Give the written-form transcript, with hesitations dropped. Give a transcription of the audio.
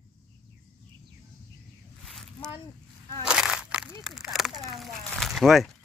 มัน23 ตารางวา เฮ้ย